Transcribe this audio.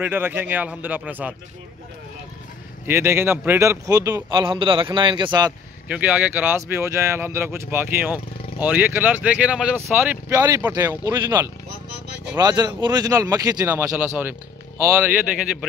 Breeder रखेंगे अल्हम्दुलिल्लाह अपने साथ। ये देखें ना, ब्रीडर खुद अल्हम्दुलिल्लाह रखना है इनके साथ, क्योंकि आगे क्रॉस भी हो जाए अल्हम्दुलिल्लाह, कुछ बाकी हों। और ये कलर्स देखें ना माशाल्लाह, सारी प्यारी पट्ठे हैं, ओरिजिनल राजन, ओरिजिनल मक्खी चीना माशाल्लाह, सॉरी। और ये देखें जी।